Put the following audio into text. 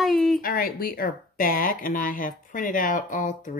All right, we are back and I have printed out all three.